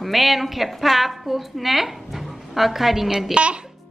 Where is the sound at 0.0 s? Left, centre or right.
Centre.